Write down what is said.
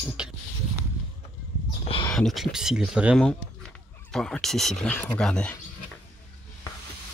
Le clips, il est vraiment pas accessible, hein. Regardez.